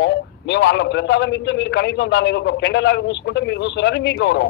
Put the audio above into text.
మేము అన్న ప్రసాదం ఇస్తే మీరు కనీసం దాన్ని ఒక పెండలాగా చూసుకుంటే మీరు చూస్తారు, అది మీ గౌరవం.